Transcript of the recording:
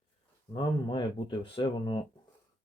Нам має бути все воно.